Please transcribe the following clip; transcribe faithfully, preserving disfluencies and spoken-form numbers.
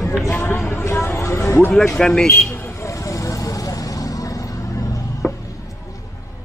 Good luck Ganesh.